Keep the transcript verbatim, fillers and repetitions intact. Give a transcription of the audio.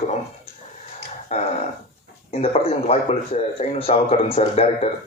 இந்த படத்துக்கு எனக்கு வாய்ப்பு அளித்த சைனு சாவக்காரன் சார், டைரக்டர்.